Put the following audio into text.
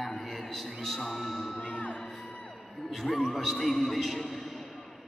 Down here to sing a song with me. It was written by Stephen Bishop.